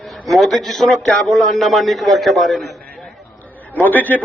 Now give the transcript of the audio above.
मोदी जी सुनो क्या बोला अंडमान निकोबार के बारे में। मोदी जी।